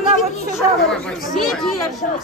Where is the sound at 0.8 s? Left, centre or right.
Centre.